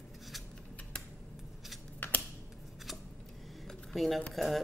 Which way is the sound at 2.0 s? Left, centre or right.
Left.